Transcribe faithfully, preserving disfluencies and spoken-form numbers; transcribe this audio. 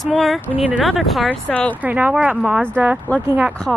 More. We need another car, so right now we're at Mazda looking at cars.